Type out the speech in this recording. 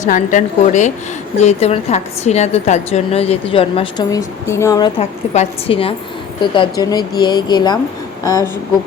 স্নান টান করে, যেহেতু আমরা থাকছি না, তো তার জন্য, যেহেতু জন্মাষ্টমীর দিনও আমরা থাকতে পারছি না, তো তার জন্যই দিয়ে গেলাম।